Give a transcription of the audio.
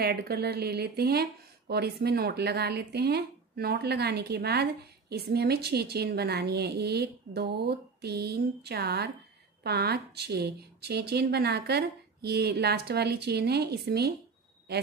Red colour ले लेते हैं और इसमें नॉट लगा लेते हैं। नॉट लगाने के बाद इसमें हमें 6 चेन बनानी है। 1 2 3 4 5 6, 6 चेन बनाकर ये लास्ट वाली चेन है इसमें।